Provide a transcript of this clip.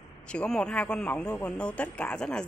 Chỉ có một hai con mỏng thôi, còn đâu tất cả rất là.